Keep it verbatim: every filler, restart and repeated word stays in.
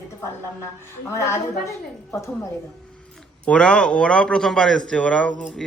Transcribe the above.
যেতে পারলাম না। আমার আজও দশ- প্রথমবার এলাম। ওরাও ওরাও প্রথমবার এসছে, ওরাও খুব।